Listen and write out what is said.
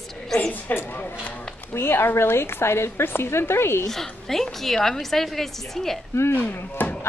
We are really excited for season 3. Thank you. I'm excited for you guys to see it.